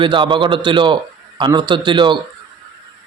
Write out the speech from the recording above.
അപകടത്തിലോ അനർത്ഥത്തിലോ.